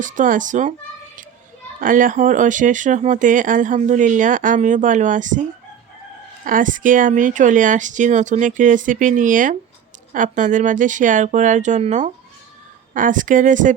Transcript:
সুস্থ আছো। আল্লাহর অশেষ রহমতে আলহামদুলিল্লাহ আমিও ভালো আছি। আজকে আমি চলে আসছি নতুন একটি রেসিপি নিয়ে আপনাদের মাঝে শেয়ার করার জন্য। আজকের রেসিপি।